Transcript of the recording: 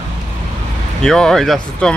Joj, da su to